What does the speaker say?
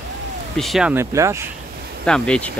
Песчаный пляж, там речка.